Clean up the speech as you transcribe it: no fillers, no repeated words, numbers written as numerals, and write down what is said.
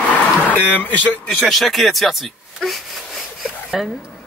Ich erschrecke jetzt Yassi.